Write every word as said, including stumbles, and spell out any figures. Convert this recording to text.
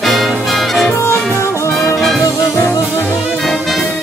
From now on.